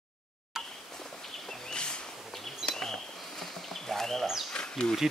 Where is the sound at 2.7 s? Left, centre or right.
Centre.